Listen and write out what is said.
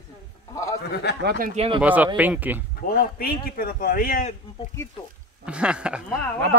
No te entiendo Vos sos todavía. Pinky. Vos sos Pinky, pero todavía un poquito. Más.